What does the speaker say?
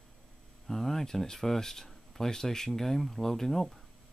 Alright, and its first PlayStation game loading up.